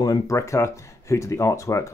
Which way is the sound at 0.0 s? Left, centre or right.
Left.